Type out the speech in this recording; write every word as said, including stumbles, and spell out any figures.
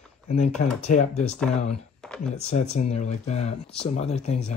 And then kind of tap this down and it sets in there like that. Some other things.